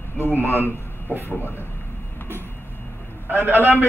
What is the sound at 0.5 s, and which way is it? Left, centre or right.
Speech, right.